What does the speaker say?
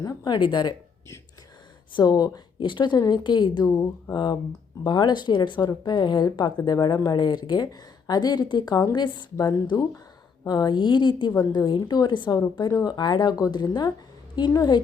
ಮಾಡಿದ್ದಾರೆ. ಸೊ ಎಷ್ಟೋ ಜನಕ್ಕೆ ಇದು ಬಹಳಷ್ಟು 2000 ರೂಪಾಯಿ ಹೆಲ್ಪ್ ಆಗ್ತದೆ ಬಡ ಮಹಿಳೆಯರಿಗೆ. ಅದೇ ರೀತಿ ಕಾಂಗ್ರೆಸ್ ಬಂದು ಈ ರೀತಿ ಒಂದು 8,500 ರೂಪಾಯಿನೂ ಆ್ಯಡ್ ಆಗೋದ್ರಿಂದ ಇನ್ನೂ ಹೆಚ್ಚು.